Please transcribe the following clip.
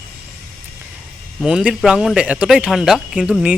মন্দির প্রাঙ্গণটা এতটাই ঠান্ডা, কিন্তু।